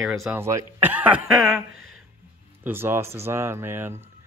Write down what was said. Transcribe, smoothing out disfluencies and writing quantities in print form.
Here it sounds like. The exhaust is on, man.